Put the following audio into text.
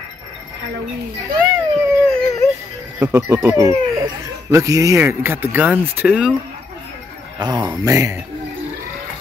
Halloween. Look here, you got the guns too? Oh man.